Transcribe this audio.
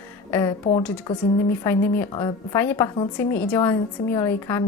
Połączyć go z innymi fajnymi, fajnie pachnącymi i działającymi olejkami.